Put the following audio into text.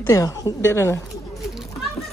Ya, dek rene.